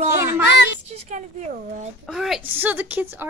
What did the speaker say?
It's just gonna be a red. Alright, so the kids are.